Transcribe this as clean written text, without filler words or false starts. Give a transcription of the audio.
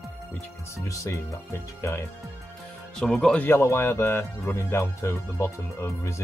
which you can just see in that picture, can't you? So we've got his yellow wire there running down to the bottom of